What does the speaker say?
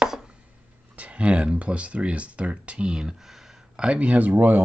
10 plus 3 is 13. Ivy has Royal.